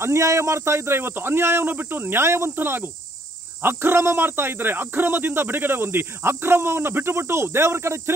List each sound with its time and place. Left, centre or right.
0.0 s speech: right